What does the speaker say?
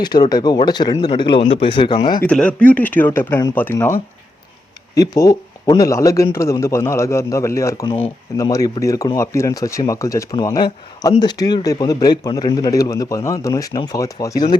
ஸ்டீரியோடைப்பை உடச்ச ரெண்டு நடிகர்களை வந்து பேசியிருக்காங்க. இதில் பியூட்டி ஸ்டீரியோடைப்னா என்னென்னு பார்த்தீங்கன்னா, இப்போது ஒன்றும் இல்லை, அழகுன்றது வந்து பார்த்தீங்கன்னா அழகாக இருந்தால் வெள்ளையாக இருக்கணும், இந்த மாதிரி இப்படி இருக்கணும், அப்பியரன்ஸ் வச்சு மக்கள் ஜட்ஜ் பண்ணுவாங்க. அந்த ஸ்டீரியோ டைப் வந்து பிரேக் பண்ண ரெண்டு நடிகர்கள் வந்து பார்த்தீங்கன்னா தனுஷ், ஃபஹத் ஃபாசில். இது வந்து.